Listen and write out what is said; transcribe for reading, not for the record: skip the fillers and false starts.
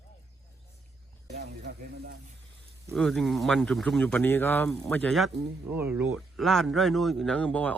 เออ จริงมันชุ่มๆ อยู่ปานนี้ก็ไม่ใช่ยัดนี่ โอ้โห ล้านไรนู้น หนังบอกว่า